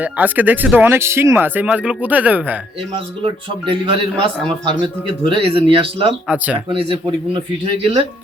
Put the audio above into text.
আজকে দেখছি তো অনেক শিং মাছ, এই মাছগুলো কোথায় যাবে ভাই? এই মাছগুলো সব ডেলিভারির মাছ, আমার ফার্মে থেকে ধরে এই যে নিয়ে আসলাম। আচ্ছা। এখন এই যে পরিপূর্ণ ফিট হয়ে গেলে।